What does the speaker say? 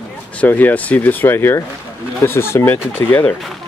So he has, see this right here? This is cemented together.